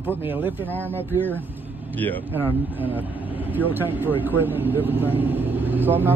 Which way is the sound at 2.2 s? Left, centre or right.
Centre.